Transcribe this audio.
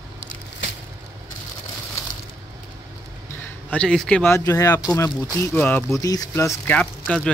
अच्छा, इसके बाद जो है आपको मैं बूतीस प्लस कैप का जो